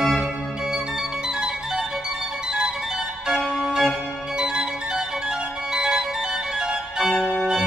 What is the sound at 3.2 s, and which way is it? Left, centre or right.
Music, centre.